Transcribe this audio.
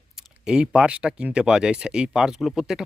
এই পার্টসটা কিনতে পাওয়া যায়। এই পার্টসগুলো প্রত্যেকটা।